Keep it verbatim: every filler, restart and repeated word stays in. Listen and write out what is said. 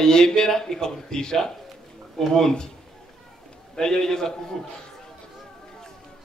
Yemera ikaburutisha ubundi. Ndagerageza kuvuga.